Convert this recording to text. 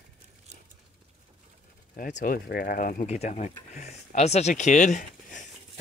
I totally forgot how I'm gonna get down there. I was such a kid.